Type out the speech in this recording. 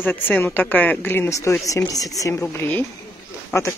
За цену такая глина стоит 77 рублей. А так.